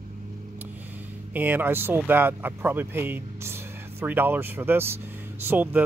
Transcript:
And I sold that. I probably paid $3 for this. Sold this.